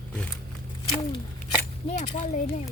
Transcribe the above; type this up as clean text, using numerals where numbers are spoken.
นู่นเนี่ยพ่อเลยเนี่ย